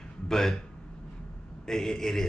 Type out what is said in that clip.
But it